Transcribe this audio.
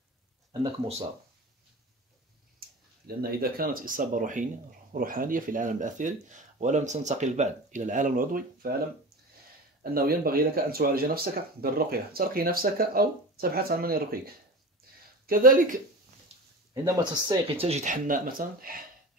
أنك مصاب، لأن إذا كانت إصابة روحانية في العالم الأثيري ولم تنتقل بعد إلى العالم العضوي، فاعلم أنه ينبغي لك أن تعالج نفسك بالرقية، ترقي نفسك أو تبحث عن من يرقيك. كذلك عندما تستيقظ تجد حناء مثلا.